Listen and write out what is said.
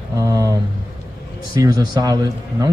Receivers are solid. And I'm